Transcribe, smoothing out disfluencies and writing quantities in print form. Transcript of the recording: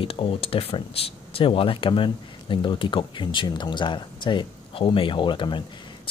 All the difference，即係話咧咁樣令到結局完全唔同晒啦，即係好美好啦咁樣。